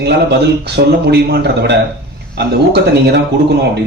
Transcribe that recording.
எங்களால் பதில் சொல்ல முடியுமான்றதை விட அந்த ஊக்கத்தை நீங்கள் தான் கொடுக்கணும் அப்படின்னு.